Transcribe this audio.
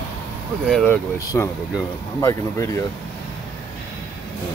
Look at that ugly son of a gun. I'm making a video.